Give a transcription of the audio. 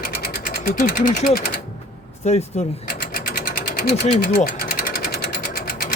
Що тут крючок з цієї сторони. Ну, що їх два.